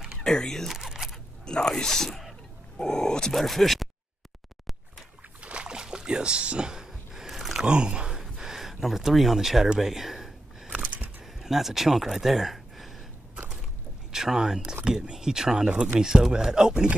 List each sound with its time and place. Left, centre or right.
0.2 s speech: centre
0.7 s single-lens reflex camera: centre
1.7 s speech: centre
3.3 s speech: centre
5.4 s a sound: right; by 7.5 s centre
7.5 s speech: centre
8.1 s a sound: centre
10.7 s a sound: right
11.3 s speech: centre
14.1 s speech: centre
15.7 s speech: right
16.0 s speech: centre